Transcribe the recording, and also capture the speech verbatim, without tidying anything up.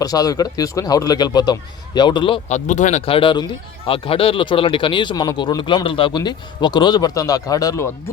ప్రసాదం ఇక్కడ తీసుకుని అవుటర్లోకి వెళ్ళిపోతాం. ఈ అవుటర్లో అద్భుతమైన కారిడార్ ఉంది. ఆ కారిడార్లో చూడాలంటే కనీసం మనకు రెండు కిలోమీటర్లు దాకుంది. ఒక రోజు పడుతుంది. ఆ కారిడార్లో అద్భుత.